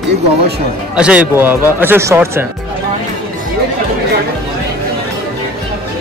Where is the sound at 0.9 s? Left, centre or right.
Centre.